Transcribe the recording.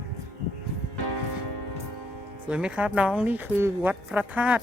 สวยไหมครับน้องนี่คือวัดพระธาตุ